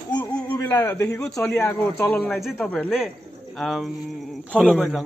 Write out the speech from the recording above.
उ बेलादेखिको चलिआएको चलनलाई चाहिँ तपाईँहरूले फलो गरिरहनु।